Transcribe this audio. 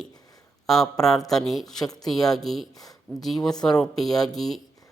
ಆ ಪ್ರಾರ್ಥನೆ ಶಕ್ತಿಯಾಗಿ, ಜೀವಸ್ವರೂಪಿಯಾಗಿ.